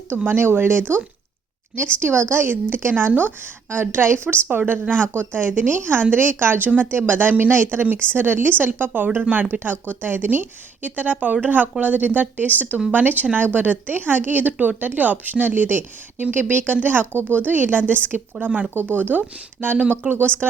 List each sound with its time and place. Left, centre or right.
0.3 s speech: right
1.7 s a woman's voice: right
2.3 s speech: right
3.1 s speech: right
3.7 s a woman's voice: right
4.4 s speech: right
5.1 s a woman's voice: right
8.0 s a woman's voice: right
18.3 s speech: right
18.7 s speech: right
18.9 s a woman's voice: right